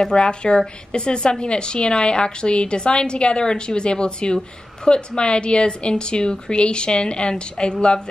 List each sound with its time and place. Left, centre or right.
0.0 s a woman's voice: left